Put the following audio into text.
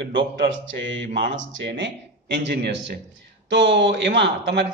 Doctors છે, માણસ છે અને એન્જિનિયર્સ છે. તો એમાં તમારી